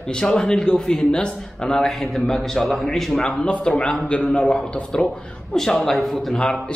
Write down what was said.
ان شاء الله نلقاو فيه الناس، أنا رايحين تماك ان شاء الله نعيشوا معاهم، نفطروا معاهم، قالوا لنا روحوا تفطروا، وان شاء الله يفوت نهار.